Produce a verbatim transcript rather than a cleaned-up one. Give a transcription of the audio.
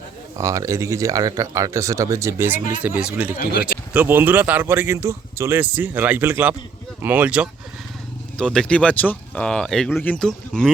আর এদিকে যে আরেকটা আরেকটা সেট আপের যে বেসগুলি, সেই বেসগুলি দেখতেই পাচ্ছি। তো বন্ধুরা, তারপরে কিন্তু চলে এসেছি রাইফেল ক্লাব মঙ্গলচক। তো দেখতেই পাচ্ছ, এইগুলো কিন্তু।